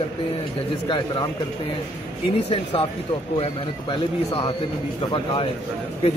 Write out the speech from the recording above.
करते हैं, जजेस का एहतराम करते हैं, इन्हीं से इंसाफ की तवक्को है। मैंने तो पहले भी इस अहाते में 20 दफ़ा कहा है कि।